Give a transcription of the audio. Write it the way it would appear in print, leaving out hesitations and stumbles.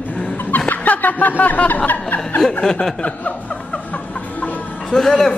Deixa eu.